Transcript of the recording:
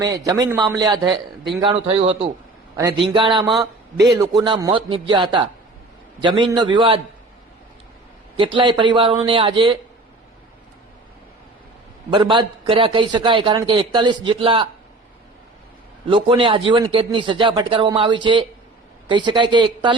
જમીન મામલે આ ધીંગાણું થયું હતું અને ધીંગાણામાં બે લોકોના મોત નીપજ્યા હતા. જમીનનો વિવાદ કેટલાય પરિવારોને આજે બરબાદ કર્યા કહી શકાય, કારણ કે 41 જેટલા લોકોને આજીવન કેદની સજા ફટકારવામાં આવી છે. કહી શકાય કે 41.